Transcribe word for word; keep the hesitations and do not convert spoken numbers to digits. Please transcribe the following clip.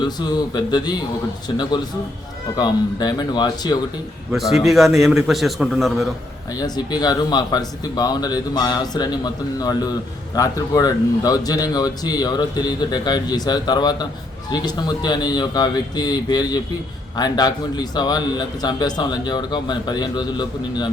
గొలుసు పెద్దది ఒకటి, చిన్న గొలుసు, ఒక డైమండ్ వాచ్ ఒకటి. ఇప్పుడు సిపి గారిని ఏం రిక్వెస్ట్ చేసుకుంటున్నారు మీరు? అయ్యా సిపి గారు, మా పరిస్థితి బాగుండలేదు. మా ఆస్తులన్నీ మొత్తం వాళ్ళు రాత్రిపూట దౌర్జన్యంగా వచ్చి ఎవరో తెలియదు డెకాయిట్ చేశారు. తర్వాత శ్రీకృష్ణమూర్తి అనే ఒక వ్యక్తి పేరు చెప్పి ఆయన డాక్యుమెంట్లు ఇస్తావా లేకపోతే చంపేస్తాం లంజవాడుకో, మన పదిహేను రోజుల్లోపు నిన్ను.